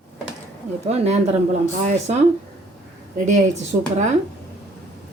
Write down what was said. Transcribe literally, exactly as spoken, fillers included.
இப்போ நேந்திரம்பழம் பாயசம் ரெடி ஆயிடுச்சு சூப்பராக.